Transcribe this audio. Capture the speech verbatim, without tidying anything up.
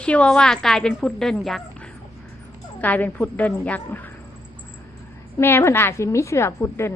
ชิวาว่ากลายเป็นพุดเดิ้ลยักษ์ กลายเป็นพุดเดิ้ลยักษ์ แม่เพิ่นอาจสิมีเชื้อพุดเดิ้ล